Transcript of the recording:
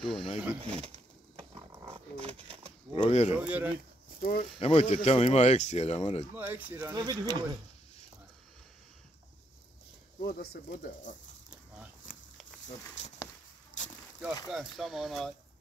To je najbitnije. Provjeren. Provjeren. Nemojte, tamo ima eksijera, mora. Ima eksira. No, vidi, vidi. To da se bode. Ja kažem samo onaj.